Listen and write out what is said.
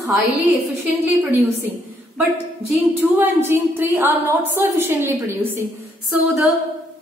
Highly efficiently producing, but gene 2 and gene 3 are not so efficiently producing. So the